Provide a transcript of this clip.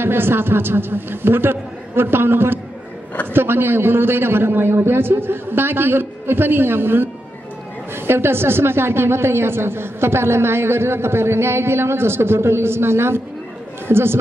साथमा छ। भोट पाउनुपर्छ, यस्तो अन्याय हुनु हुँदैन भनेर म यहाँ उभिएको छु। बाँकी यो पनि यहाँ हुनु एउटा सुषमा कार्की मात्रै यहाँ छ। तपाईँहरूलाई माया गरेर तपाईँहरूलाई न्याय दिलाउन, जसको भोटर लिस्टमा नाम जसमा।